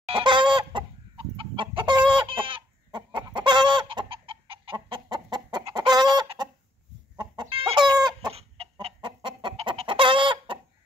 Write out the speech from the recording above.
(no speech)